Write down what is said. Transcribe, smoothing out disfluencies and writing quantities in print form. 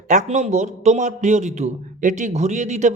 1 নম্বর, তোমার প্রিয় ঋতু, এটি ঘুরিয়ে দিতে।